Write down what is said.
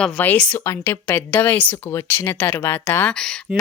వయసు అంటే పెద్ద వయసుకు వచ్చిన తర్వాత.